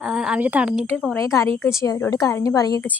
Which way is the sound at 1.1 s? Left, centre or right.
Left.